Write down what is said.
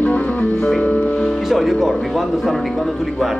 Fermo. Di solito i corvi quando stanno lì, quando tu li guardi,